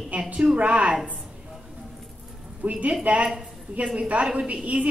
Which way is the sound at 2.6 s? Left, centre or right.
Right.